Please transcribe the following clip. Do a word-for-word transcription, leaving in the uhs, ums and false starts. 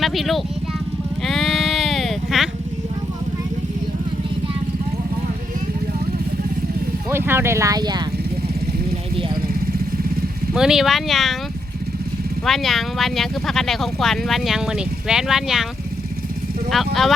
มาพี่ลูก เออฮะ โอ้ยเฮาได้หลายอย่างอยู่ให้มันมีน้อยเดียวหนึ่ง มื้อนี้วันหยัง วันหยังวันหยังคือพากันได้ของขวัญวันหยังมื้อนี้แหวนวันหยัง เอาเอา.